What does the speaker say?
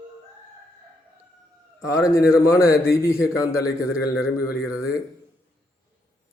Orange நிறமான தெய்வீக காந்த அலை கதிர்கள் நிரம்பி வருகிறது.